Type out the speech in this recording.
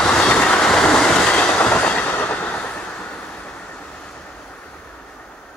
(no speech)